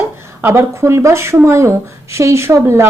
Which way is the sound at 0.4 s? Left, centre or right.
Right.